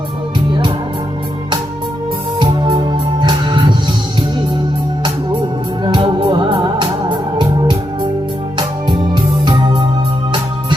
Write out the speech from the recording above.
다시 돌아와.